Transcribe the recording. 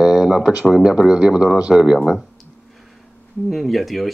Να παίξουμε μια περιοδεία με τον Σέρβια, με. Γιατί όχι.